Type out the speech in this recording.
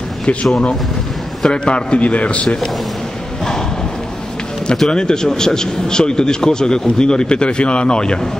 Che sono tre parti diverse. Naturalmente è il solito discorso che continuo a ripetere fino alla noia.